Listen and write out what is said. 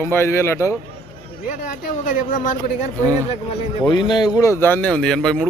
95,000 అట. పోయినా కూడా దాన్నే ఉంది. 83.